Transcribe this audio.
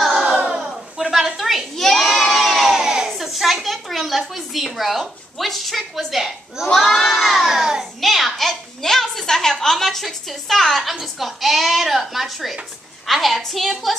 What about a 3? Yes. Subtract that 3, I'm left with 0. Which trick was that? 1. Now since I have all my tricks to the side, I'm just going to add up my tricks. I have 10 plus